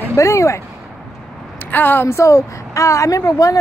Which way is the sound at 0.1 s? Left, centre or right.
Left.